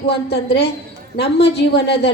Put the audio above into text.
ಅಂತಂದರೆ ನಮ್ಮ ಜೀವನದಲ್ಲಿ.